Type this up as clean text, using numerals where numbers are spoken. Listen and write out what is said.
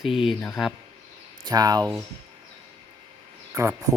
นะครับ ชาว กระโพ